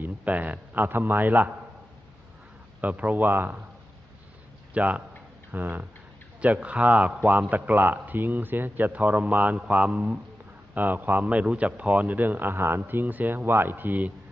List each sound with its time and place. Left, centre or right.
0.0 s a man's voice: centre
2.8 s a man's voice: centre
4.7 s a man's voice: centre